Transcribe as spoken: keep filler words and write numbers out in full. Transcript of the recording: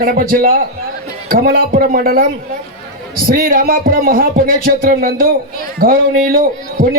కడప జిల్లా కమలాపురం మండలం శ్రీ రామాపురం మహాపుణ్యక్షేత్రం నందు గౌరవనీయులు పుణ్య.